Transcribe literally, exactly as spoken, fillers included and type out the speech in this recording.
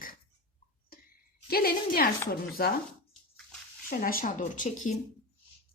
Gelelim diğer sorumuza. Şöyle aşağı doğru çekeyim.